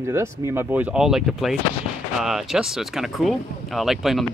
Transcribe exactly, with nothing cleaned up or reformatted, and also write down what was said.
To this, me and my boys all like to play uh, chess, so it's kind of cool. I like playing on the